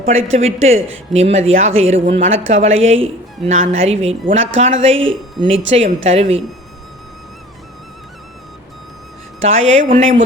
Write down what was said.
ஒப்படைத்துவிட்டு நிம்மதியாக இரு. உன் மனக்கவலையை நான் அறிவேன். உனக்கானதை நிச்சயம் தருவேன். தாயே, உன்னை.